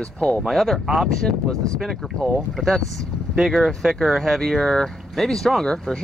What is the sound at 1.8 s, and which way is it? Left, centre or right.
Speech, centre.